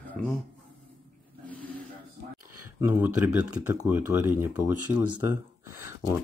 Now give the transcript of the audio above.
Ну вот, ребятки, такое творение получилось, да? Вот.